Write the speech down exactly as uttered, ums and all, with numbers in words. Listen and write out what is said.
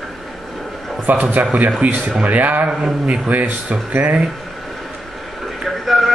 Ho fatto un sacco di acquisti come le armi, questo, ok.